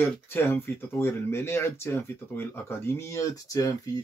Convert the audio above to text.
تساهم في تطوير الملاعب، تساهم في تطوير الاكاديميات، تساهم في.